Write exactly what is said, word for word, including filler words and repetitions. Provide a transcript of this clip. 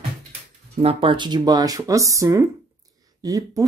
Na parte de baixo assim e puxar.